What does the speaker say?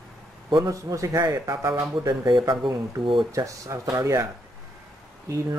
Bonus musik high, tata lampu dan gaya panggung duo jazz Australia.